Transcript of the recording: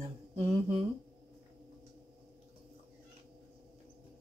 Mm-hmm.